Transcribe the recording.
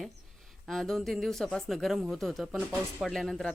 2-3 दिवसापासून गरम होत होतं, पण पाऊस पडल्यानंतर.